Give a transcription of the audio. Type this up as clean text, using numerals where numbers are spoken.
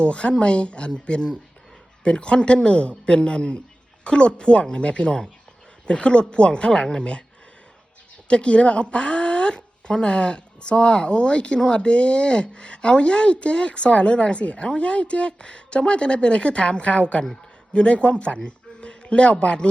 คันใหม่ อันเป็นคอนเทนเนอร์ เป็นอันคือรถพ่วงนี่แหมพี่น้อง เป็นคือรถพ่วงทางหลังนี่แหม แจ็คกี้เลยว่า เอาป๊าด หัวหน้าซ้อ โอ้ย คิดฮอดเด้ เอายายแจ็ค ซ้อเลยว่าจั่งซี้ เอายายแจ็ค เจ้ามาจั่งใด๋ไปไหน คือถามข่าวกัน อยู่ในความฝัน แล้วบาดนี้